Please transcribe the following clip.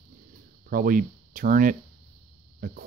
Probably turn it a